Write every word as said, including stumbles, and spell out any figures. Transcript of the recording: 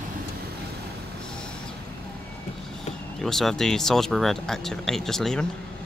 You also have the Salisbury Red Active eight just leaving.